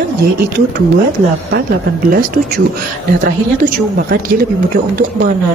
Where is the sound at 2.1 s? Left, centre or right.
Right.